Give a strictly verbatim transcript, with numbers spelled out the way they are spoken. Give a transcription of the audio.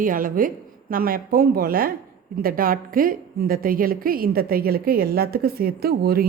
அளவு நம்ம எப்பவும் போல் இந்த டாட்க்கு, இந்த தையலுக்கு, இந்த தையலுக்கு எல்லாத்துக்கும் சேர்த்து ஒரு.